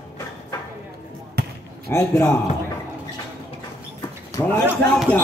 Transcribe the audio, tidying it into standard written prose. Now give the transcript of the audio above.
Endra. Pelan saja.